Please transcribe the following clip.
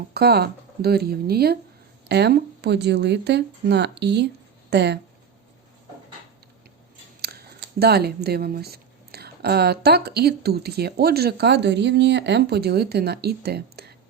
К дорівнює М поділити на ІТ. Далі дивимось. Так і тут є. Отже, К дорівнює М поділити на ІТ.